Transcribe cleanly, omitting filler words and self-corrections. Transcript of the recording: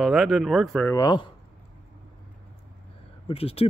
Well, that didn't work very well, which is too